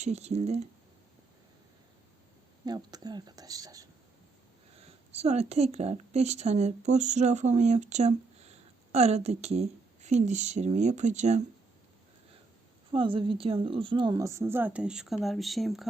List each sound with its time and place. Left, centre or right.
0.0 s speech: right
2.6 s a woman's voice: centre
4.9 s a woman's voice: right
12.9 s a woman's voice: centre